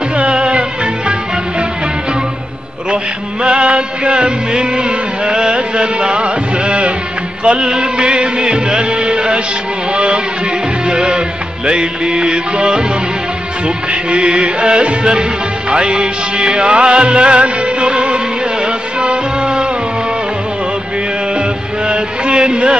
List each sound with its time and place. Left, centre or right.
0.2 s music: right
3.4 s music: right
14.1 s music: right
21.4 s music: right